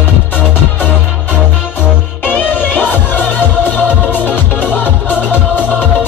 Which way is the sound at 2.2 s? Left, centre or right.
Left.